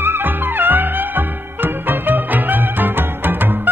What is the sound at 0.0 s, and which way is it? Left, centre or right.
Music, right.